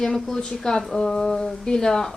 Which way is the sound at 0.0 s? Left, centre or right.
Centre.